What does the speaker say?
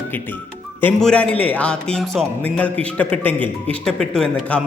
കിട്ടി. എമ്പുരാനിലെ ആ theme song നിങ്ങൾക്ക് ഇഷ്ടപ്പെട്ടെങ്കിൽ ഇഷ്ടപ്പെട്ടു എന്ന്.